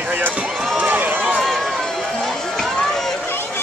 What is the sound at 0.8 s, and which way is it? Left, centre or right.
Run, right.